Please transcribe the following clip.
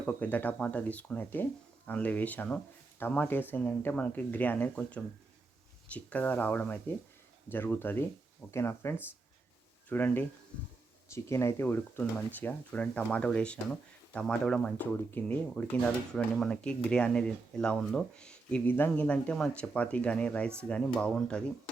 ఒక పెద్ద టమాటా తీసుకుని అయితే అందులో వేసాను. టమాటా వేసిందంటే మనకి గ్రే అనేది కొంచెం చిక్కగా రావడం అయితే జరుగుతుంది. ఓకేనా ఫ్రెండ్స్? చూడండి, చికెన్ అయితే ఉడుకుతుంది మంచిగా. చూడండి, టమాటా కూడా వేసాను, టమాటా కూడా మంచిగా ఉడికింది. ఉడికిన తర్వాత చూడండి మనకి గ్రే అనేది ఎలా ఉందో. ఈ విధంగా ఏంటంటే మనకి చపాతీ కానీ రైస్ కానీ బాగుంటుంది.